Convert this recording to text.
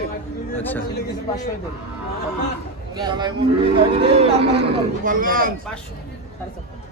আচ্ছা।